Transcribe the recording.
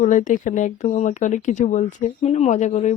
বলে তো এখানে একদম আমাকে অনেক কিছু বলছে, মানে মজা করে।